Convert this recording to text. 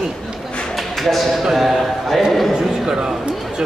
東10時から。